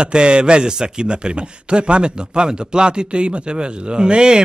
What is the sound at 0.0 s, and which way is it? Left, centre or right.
Speech, right.